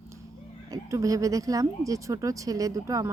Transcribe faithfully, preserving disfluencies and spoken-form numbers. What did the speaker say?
একটু ভেবে দেখলাম যে ছোট ছেলে দুটো আমার।